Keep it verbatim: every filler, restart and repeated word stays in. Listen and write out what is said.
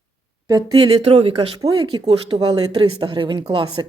П'ятилітрові кашпо, які коштували триста гривень класик.